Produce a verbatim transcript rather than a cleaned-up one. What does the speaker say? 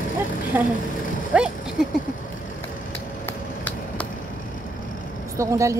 Uy! Gusto kong dalhin.